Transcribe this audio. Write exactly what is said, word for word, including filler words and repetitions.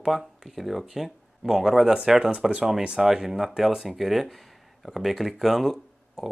Opa, o que que deu aqui? Bom, agora vai dar certo. Antes apareceu uma mensagem ali na tela sem querer. Eu acabei clicando.